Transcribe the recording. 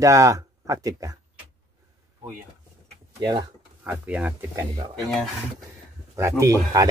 Udah aktif kah? Oh iya. Iyalah, aku yang aktifkan di bawah. Kayaknya berarti ada.